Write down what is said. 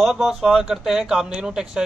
बहुत बहुत स्वागत करते हैं कामधेनु टेक्सटाइल।